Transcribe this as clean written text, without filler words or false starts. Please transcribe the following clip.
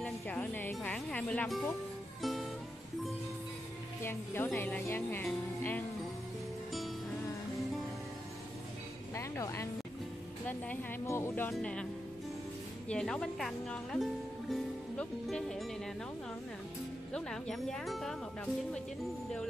Lên chợ này khoảng 25 phút. Chỗ này là gian hàng ăn, bán đồ ăn. Lên đây hay mua udon nè, về nấu bánh canh ngon lắm. Lúc cái hiệu này nè nấu ngon nè, lúc nào cũng giảm giá có 1 đồng 99 đô.